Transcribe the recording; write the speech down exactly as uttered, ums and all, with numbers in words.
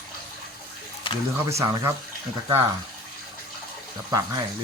อย่าลืมเข้าไปสั่งนะครับในตะกร้า จะปักให้